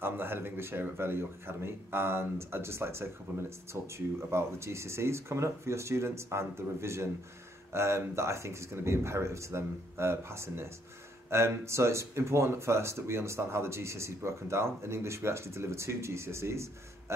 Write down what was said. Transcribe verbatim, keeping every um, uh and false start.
I'm the head of English here at Vale of York Academy, and I'd just like to take a couple of minutes to talk to you about the G C S Es coming up for your students and the revision um, that I think is gonna be imperative to them uh, passing this. Um, so it's important at first that we understand how the G C S E is broken down. In English, we actually deliver two G C S Es.